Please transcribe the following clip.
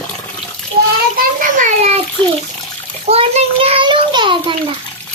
കേക്കണ്ട മലാച്ചി, ഉണങ്ങാലും കേക്കണ്ട.